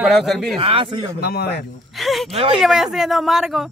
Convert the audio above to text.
Para servir. Ah, sí, vamos a ver. Y le vaya haciendo amargo.